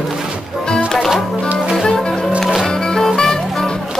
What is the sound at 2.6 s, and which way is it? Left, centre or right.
Music, left.